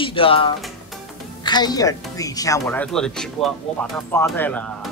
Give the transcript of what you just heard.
记得开业那一天我来做的直播，我把它发在了。